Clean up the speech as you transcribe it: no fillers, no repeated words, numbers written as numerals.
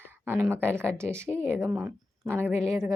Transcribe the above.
ఆ నిమ్మకాయలు కట్ చేసి ఏదో మనకు తెలియదు.